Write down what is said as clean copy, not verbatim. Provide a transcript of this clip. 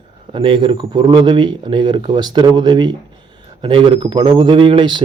அநேகருக்கு பொருளுதவி, அநேகருக்கு வஸ்திர உதவி, அநேகருக்கு பண உதவிகளை.